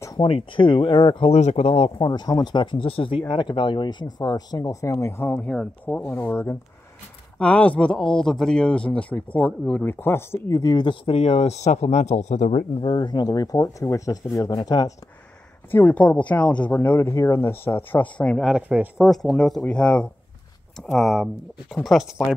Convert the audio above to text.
22, Eric Haluzik with All Corners Home Inspections. This is the attic evaluation for our single-family home here in Portland, Oregon. As with all the videos in this report, we would request that you view this video as supplemental to the written version of the report to which this video has been attached. A few reportable challenges were noted here in this truss-framed attic space. First, we'll note that we have compressed fiber.